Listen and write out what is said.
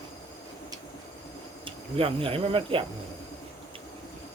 เรื่องเหนื่อยมันแซ่บ